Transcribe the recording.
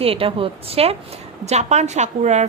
এটা হচ্ছে জাপান সাকুরার।